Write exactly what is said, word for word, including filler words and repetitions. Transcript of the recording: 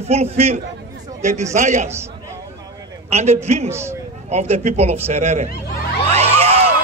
Fulfill the desires and the dreams of the people of Serere.